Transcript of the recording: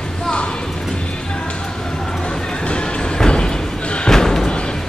無。